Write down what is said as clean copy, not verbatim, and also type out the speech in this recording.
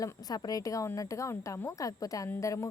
సపరేట్గా ఉన్నట్టుగా ఉంటాము. కాకపోతే అందరము.